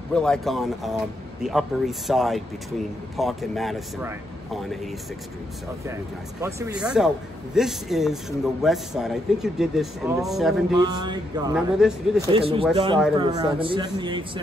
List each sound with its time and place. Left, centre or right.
0.1 s a man's voice: centre
6.4 s a man's voice: centre
10.8 s speech: centre
11.5 s a man's voice: centre
12.3 s speech: centre